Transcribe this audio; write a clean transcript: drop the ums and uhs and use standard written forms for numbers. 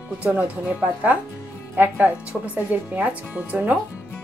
কুচনো ধনে পাতা, একটা ছোট সাইজের পেঁয়াজ কুচনো।